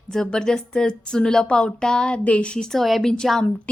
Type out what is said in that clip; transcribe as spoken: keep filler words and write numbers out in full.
जबरदस्त चुनुला पावटा, देशी सोयाबीनची आमटी.